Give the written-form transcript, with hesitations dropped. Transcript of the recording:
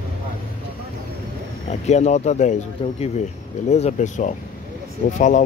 Aqui é nota 10, não tem o que ver. Beleza, pessoal? Vou falar.